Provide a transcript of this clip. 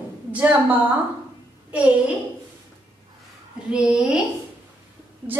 जमा ए रे।